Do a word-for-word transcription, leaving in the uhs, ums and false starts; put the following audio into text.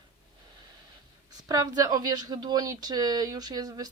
Sprawdzę o wierzch dłoni, czy już jest.